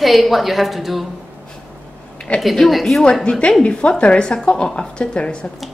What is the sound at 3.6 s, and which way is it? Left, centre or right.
Speech, left.